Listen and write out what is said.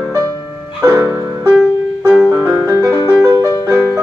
(no speech)